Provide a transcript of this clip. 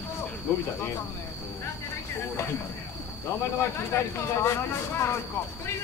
伸びたね。名前の前切り替えて切り替えて。